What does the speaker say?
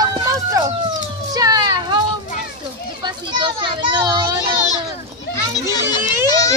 Monstruo. Ya, un monstruo. Despacito, suave. No, no, no.